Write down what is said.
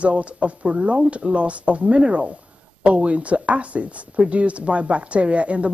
Result of prolonged loss of mineral owing to acids produced by bacteria in the